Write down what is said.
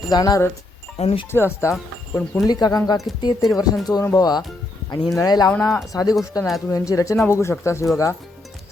जाणारच, हे निश्चित असता. पण पुंडलिक काकांका किती तरी वर्षांचो अनुभव हा आणि ही नळे लावणा साधी गोष्ट नाही. तुम्ही यांची रचना बघू शकता. ही बघा.